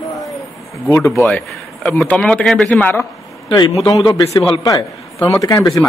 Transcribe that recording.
Good boy. ତମେ ମତେ କାହିଁ ବେଶୀ ମାର? ଏଇ, ମୁଁ ତମକୁ ତ ବେଶୀ ଭଲ ପାଏ, ତମେ ମତେ କାହିଁ ବେଶୀ ମାର?